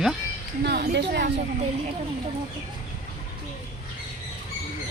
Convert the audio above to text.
না, দেশে আছে।